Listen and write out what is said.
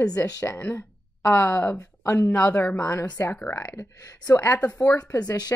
Position of another monosaccharide. So at the fourth position,